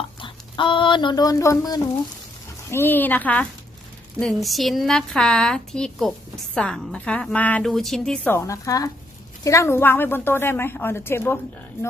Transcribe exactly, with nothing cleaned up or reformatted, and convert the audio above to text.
อ๋อหนูโดนโดนมือหนู นี่นะคะหนึ่งชิ้นนะคะที่กบสั่งนะคะ มาดูชิ้นที่สองนะคะ ที่รักหนูวางไว้บนโต๊ะได้ไหม on the table? No.